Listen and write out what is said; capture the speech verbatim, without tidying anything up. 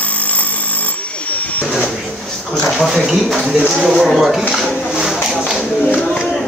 José, ponte aquí, de gordo aquí.